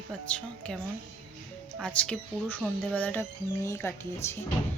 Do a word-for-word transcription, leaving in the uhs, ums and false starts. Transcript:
পাচ্ছ কেমন? আজকে পুরো সন্ধেবেলাটা ঘুমিয়েই কাটিয়েছি।